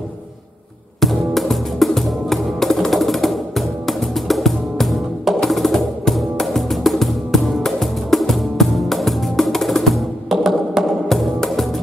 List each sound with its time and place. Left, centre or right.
1.0 s music: centre
10.3 s music: centre
11.1 s music: centre